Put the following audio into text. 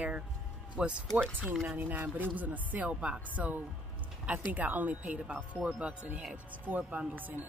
Was $14.99, but it was in a sale box, so I think I only paid about $4, and it had 4 bundles in it.